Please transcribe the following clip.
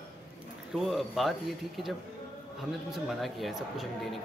तो बात ये थी कि जब हमने तुमसे मना किया है सब कुछ हम देने।